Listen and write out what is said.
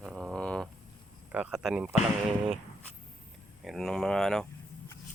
Kakatanim pa lang eh. Meron ng mga ano.